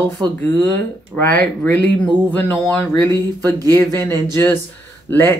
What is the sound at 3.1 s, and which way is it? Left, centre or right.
Speech, right.